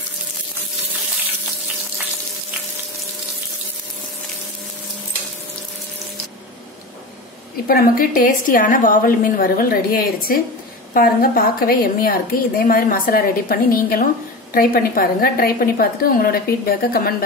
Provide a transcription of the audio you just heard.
இப்போ நமக்கு டேஸ்டியான வாவல் மீன் வறுவல் ரெடி ஆயிருச்சு. பாருங்க, பார்க்கவே எம்மியா இருக்கு. இதே மாதிரி மசாலா ரெடி பண்ணி நீங்களும் ட்ரை பண்ணி பாருங்க. ட்ரை பண்ணி பார்த்துட்டு உங்களோட ஃபீட்பேக்கை கமெண்ட்.